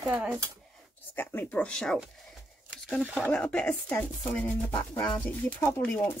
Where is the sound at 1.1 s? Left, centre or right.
Left.